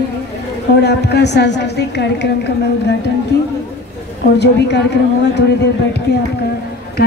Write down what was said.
और आपका सांस्कृतिक कार्यक्रम का मैं उद्घाटन की और जो भी कार्यक्रम होगा थोड़ी देर बैठ के आपका।